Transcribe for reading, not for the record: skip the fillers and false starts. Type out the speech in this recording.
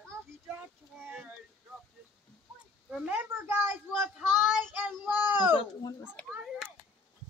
You dropped one. Remember, guys, look high and low. You got the one that was under there?